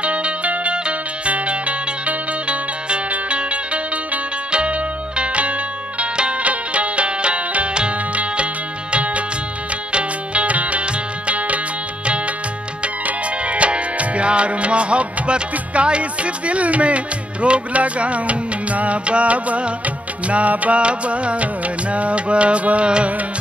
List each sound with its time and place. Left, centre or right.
0.0 s music: right
12.8 s music: right